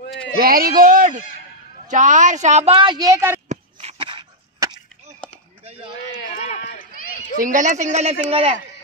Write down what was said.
Very good, 4, शाबाश। ये कर, सिंगल है, सिंगल है, सिंगल है।